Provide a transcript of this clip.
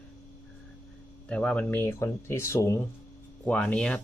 แต่ว่ามันมีคนที่สูง กว่านี้ครับ